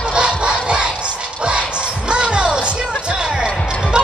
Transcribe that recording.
Flex, flex, Monos, your turn.